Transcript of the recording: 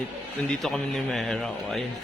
Nandito kami ni Mera. O, ayun.